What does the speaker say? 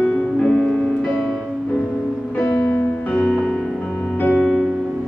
(no speech)